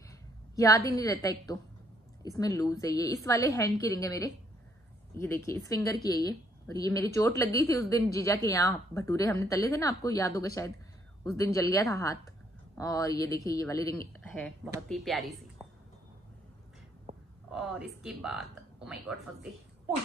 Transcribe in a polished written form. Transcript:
याद ही नहीं रहता। एक तो इसमें लूज है ये, इस वाले हैंड की रिंग है मेरे, ये देखिए इस फिंगर की है ये। और ये मेरी चोट लग गई थी उस दिन जीजा के यहाँ, भटूरे हमने तले थे ना, आपको याद होगा शायद, उस दिन जल गया था हाथ। और ये देखिए ये वाली रिंग है बहुत ही प्यारी सी। और इसके बाद ओ my God फंस गई।